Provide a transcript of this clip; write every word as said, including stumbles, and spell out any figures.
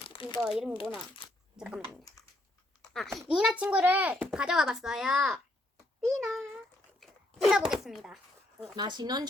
이거 이름이 뭐나? 잠깐만요. 아, 리나 친구를 가져와 봤어요. 리나. 뜯어보겠습니다. 맛있는.